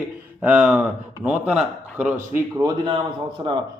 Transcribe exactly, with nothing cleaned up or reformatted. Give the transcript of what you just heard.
ఆ, నూతన క్రో శ్రీ క్రోధినామ సంవత్సర.